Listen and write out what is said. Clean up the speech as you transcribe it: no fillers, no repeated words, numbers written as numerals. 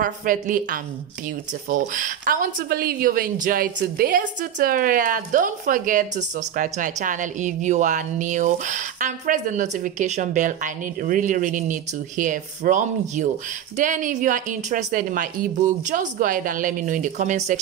Perfectly and beautiful. I want to believe you've enjoyed today's tutorial. Don't forget to subscribe to my channel if you are new and press the notification bell. I really, really need to hear from you. Then if you are interested in my ebook, just go ahead and let me know in the comment section.